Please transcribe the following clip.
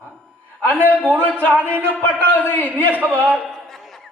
અને ગુરુ ચાણીને પટાવે છે એને ખબર.